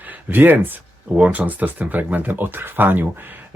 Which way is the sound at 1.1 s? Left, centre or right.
Right.